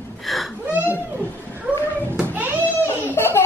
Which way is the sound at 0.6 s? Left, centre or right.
Centre.